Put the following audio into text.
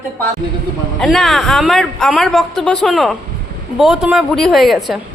না, আমার বক্তব্য শোনো, বউ তোমার বুড়ি হয়ে গেছে।